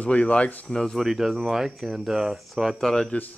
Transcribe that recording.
What he likes, knows what he doesn't like, and so I thought I'd just